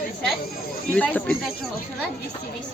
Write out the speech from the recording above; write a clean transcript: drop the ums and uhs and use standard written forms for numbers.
250. Хлібець індичого філе 208.